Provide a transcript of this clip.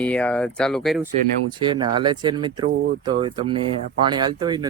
ચાલુ કર્યું છે ને એવું છે ને હાલે છે ને મિત્રો. તો તમને પાણી હાલતું હોય ને.